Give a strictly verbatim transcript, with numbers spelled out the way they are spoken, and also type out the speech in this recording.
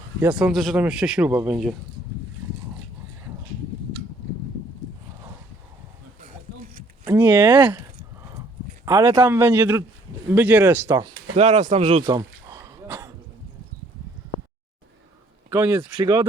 Ja sądzę, że tam jeszcze śruba będzie. Nie, ale tam będzie, będzie reszta. Zaraz tam rzucam. Koniec przygody.